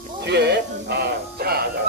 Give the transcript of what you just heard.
뒤에 차.